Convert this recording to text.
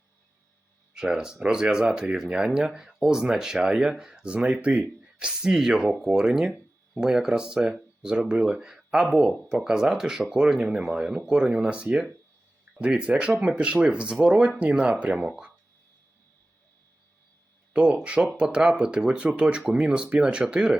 Ще раз, розв'язати рівняння означає знайти всі його корені, ми якраз це зробили, або показати, що коренів немає. Ну, корень у нас є. Дивіться, якщо б ми пішли в зворотній напрямок, то щоб потрапити в оцю точку мінус π на 4,